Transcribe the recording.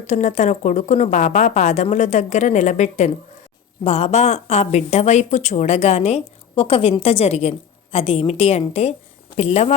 తన కొడుకును బాబా పాదముల దగ్గర నిలబెట్టెను. బాబా ఆ బిడ్డ వైపు చూడగానే ఒక వింత జరిగెను. అదేమిటి అంటే, పిల్లవాడు.